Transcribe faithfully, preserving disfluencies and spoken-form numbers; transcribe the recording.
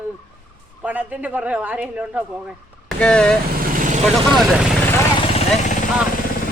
പണത്തിന്റെ പുറകെ ആരെങ്കിലും ഉണ്ടോ പോകാൻ? ഒക്കെ പ്രകസനമല്ലേ? ആ.